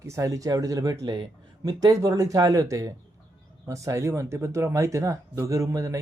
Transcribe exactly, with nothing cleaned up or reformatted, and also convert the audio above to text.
की सायलीच्या आवडी तिला भेटले, मी तेच बरोबर इथे आले होते. मग सायली म्हणते, पण तुला माहिती आहे ना दोघे रूममध्ये नाही.